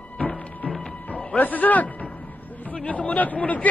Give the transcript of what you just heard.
Wala susunod! Gusto niyo sumunod, sumunod kayo!